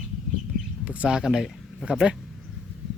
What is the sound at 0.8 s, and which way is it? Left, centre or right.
Speech, right.